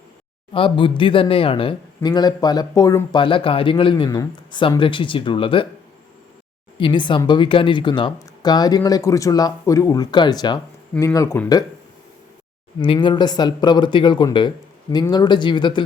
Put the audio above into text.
ആ ബുദ്ധി തന്നെയാണ് നിങ്ങളെ പലപ്പോഴും പല കാര്യങ്ങളിൽ നിന്നും സംരക്ഷിച്ചിട്ടുള്ളത്. ഇനി സംഭവിക്കാനിരിക്കുന്ന കാര്യങ്ങളെക്കുറിച്ചുള്ള ഒരു ഉൾക്കാഴ്ച നിങ്ങൾക്കുണ്ട്. നിങ്ങളുടെ സൽപ്രവൃത്തികൾ കൊണ്ട് നിങ്ങളുടെ ജീവിതത്തിൽ.